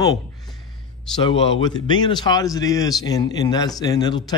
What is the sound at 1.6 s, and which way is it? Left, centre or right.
Speech, centre.